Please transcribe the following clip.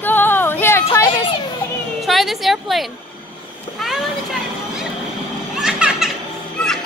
Go. Here, try this. Try this airplane. I want to try this.